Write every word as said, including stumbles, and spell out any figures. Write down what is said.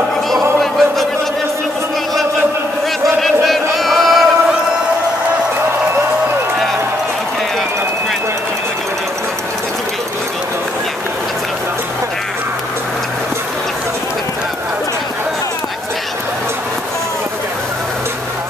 Hall of Famer, W W E Superstar Legend, Bret the Hitman Hart. Yeah, okay, uh, Bret, you can let go now. It's okay, you can let go. Yeah, that's enough. Ah. Let's go.